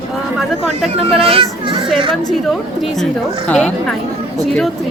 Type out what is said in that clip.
माझा contact number आहे 70308903.